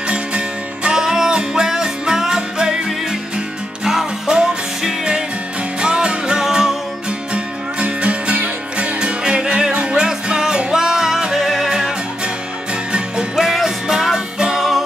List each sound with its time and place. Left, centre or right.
0.8 s music: centre
11.4 s music: centre
12.9 s music: centre
13.4 s music: centre